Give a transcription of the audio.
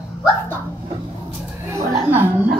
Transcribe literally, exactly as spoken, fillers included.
Wala na.